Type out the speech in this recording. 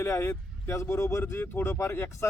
आहेत. त्याचबरोबर जे थोडंफार एक्सा.